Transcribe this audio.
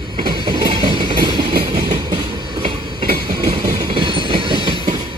(no speech)